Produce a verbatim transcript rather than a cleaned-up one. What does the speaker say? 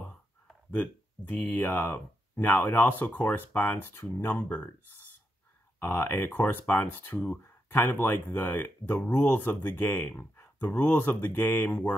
The, the, uh, now it also corresponds to numbers, uh, and it corresponds to kind of like the, the rules of the game. The rules of the game were